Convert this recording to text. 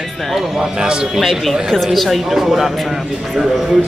My masterpiece. Maybe, because we show you the food all the time.